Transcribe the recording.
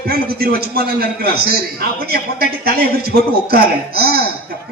Fan குத்திருவா, சும்மா தானே இருக்கிறான். சரி. அப்படின்னு என் பொண்டாட்டி தலையை விரிச்சு போட்டு உட்காரு.